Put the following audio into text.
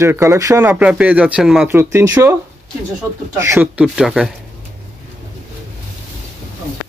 Collection আপনারা পেয়ে যাচ্ছেন মাত্র 370 টাকায়।